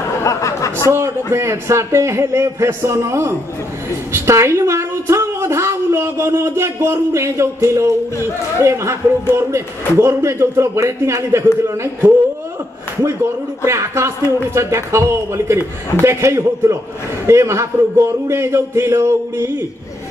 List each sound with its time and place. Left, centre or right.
0.2 s a sound: left
0.9 s a woman's voice: right
9.9 s a woman's voice: right
13.7 s a woman's voice: right